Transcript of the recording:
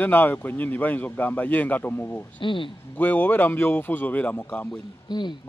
Naawe kwennyini bayinza okugamba ye nga tomubuuza. Gwe obeera mu byobufuzi, obeera mukambwe nnyo.